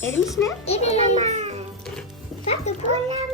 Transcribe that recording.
Erimiş mi? Evet. Bak.